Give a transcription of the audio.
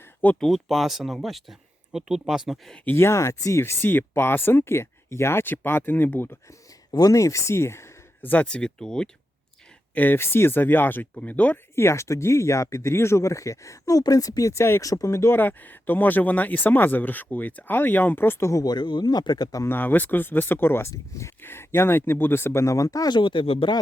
Отут пасинок, бачите? Отут пасинок. Я ці всі пасинки я чіпати не буду. Вони всі зацвітуть, всі зав'яжуть помідори, і аж тоді я підріжу верхи. Ну, в принципі, ця, якщо помідора, то може вона і сама завершкується. Але я вам просто говорю, ну, наприклад, там на високорослій. Я навіть не буду себе навантажувати, вибирати.